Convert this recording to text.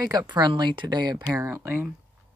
Makeup friendly today, apparently.